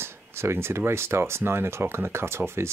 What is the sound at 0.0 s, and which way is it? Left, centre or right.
Speech, right.